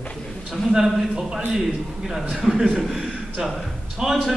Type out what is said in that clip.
젊은 사람들이 더 빨리 포기를 하더라고요. 그래서 자, 천천히.